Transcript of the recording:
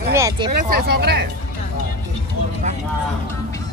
แม่เจ็บคอ ใส่ซองก็ได้